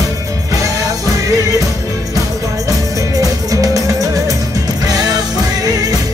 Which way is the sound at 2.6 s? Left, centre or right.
Right.